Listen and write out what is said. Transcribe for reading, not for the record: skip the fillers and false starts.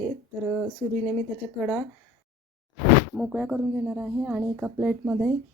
तर सुरीने मी त्याच्या कडा मोकळ्या करून घेणार आहे आणि एका प्लेटमध्ये.